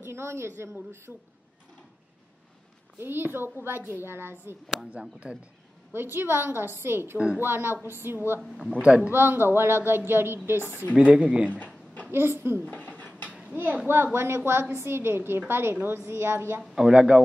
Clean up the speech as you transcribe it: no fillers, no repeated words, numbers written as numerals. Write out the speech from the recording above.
Ginoonyeze mu lusuku. Eyinza okuba gye yalaze. Kwanza nkutadde. Bwe kiba nga si ekyo, ogwana kusibwa. Nkutadde. Kubanga walagajjalidde essimu. Bireke, genda. Yes. Niye gwagwa ne ku accident, empale n'oziyabya. Olaga.